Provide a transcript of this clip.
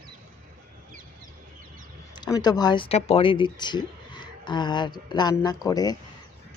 আমি তো ভয়েসটা পরে দিচ্ছি। আর রান্না করে।